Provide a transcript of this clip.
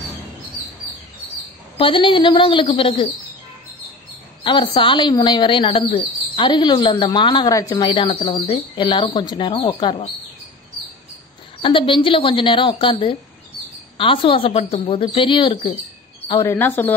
15 நிமிடங்களுக்கு பிறகு அவர் சாலை முனை வரை நடந்து அருகில் உள்ள அந்த மாநகராட்சி மைதானத்தில் வந்து எல்லாரும் கொஞ்ச நேரம் உட்காருவாங்க. அந்த பெஞ்சில் கொஞ்ச நேரம் உட்காந்து ஆசுவாசப்படுத்தும் போது பெரியவருக்கு அவர் என்ன சொல்லுவார்?